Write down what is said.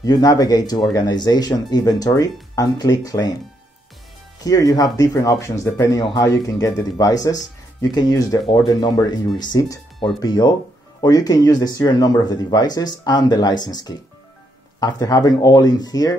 You navigate to Organization Eventory and click Claim. Here you have different options depending on how you can get the devices. You can use the order number in your receipt or PO, or you can use the serial number of the devices and the license key. After having all in here,